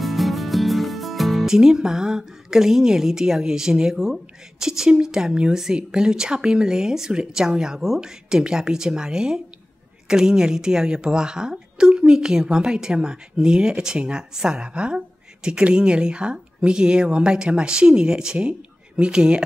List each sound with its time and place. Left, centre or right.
0.0 s a woman's voice: centre